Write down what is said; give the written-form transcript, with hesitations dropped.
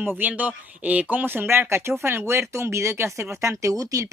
Estamos viendo cómo sembrar alcachofa en el huerto, un video que va a ser bastante útil.